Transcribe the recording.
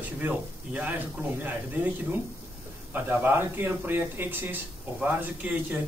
Als je wil, in je eigen kolom je eigen dingetje doen. Maar daar waar een keer een project X is, of waar eens een keertje.